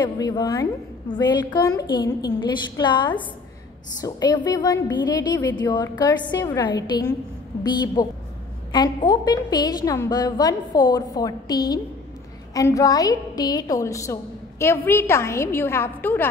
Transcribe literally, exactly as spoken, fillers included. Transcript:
Everyone, welcome in English class. So everyone be ready with your cursive writing B book and open page number one four fourteen and write date also. Every time you have to write.